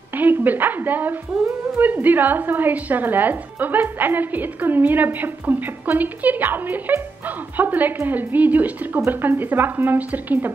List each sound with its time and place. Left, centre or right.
0.1 s a woman's voice: right